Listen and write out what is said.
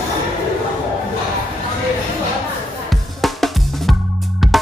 (no speech)